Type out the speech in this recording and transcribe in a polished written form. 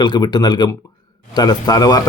വിട്ടു നൽകും. തലസ്ഥാന വാർത്ത.